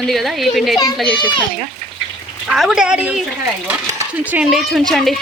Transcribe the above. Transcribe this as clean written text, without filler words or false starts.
ఉంది కదా, ఈ పిండి అయితే ఇంట్లో చేసేస్తాను ఇక. ఆగు డాడీ, చుంచండి చుంచండి.